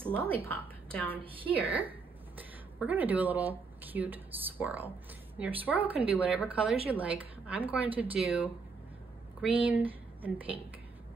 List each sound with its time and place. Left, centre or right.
0.0 s a woman's voice: centre
1.2 s a woman's voice: right
2.8 s a woman's voice: centre